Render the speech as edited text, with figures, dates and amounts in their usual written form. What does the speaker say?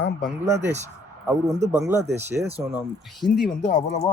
பங்களாதேஷ், அவர் வந்து பங்களாதேஷ். ஸோ நான் ஹிந்தி வந்து அவ்வளோவா.